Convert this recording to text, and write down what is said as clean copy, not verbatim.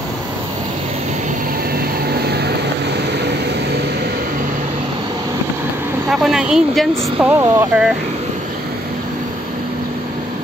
Punta ako ng Indian store.